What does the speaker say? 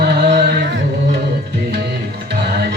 ভক্তি।